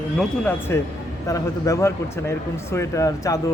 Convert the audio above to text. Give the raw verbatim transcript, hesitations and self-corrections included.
নতুন আছে, তারা হয়তো ব্যবহার করছে না, এরকম সোয়েটার, চাদর।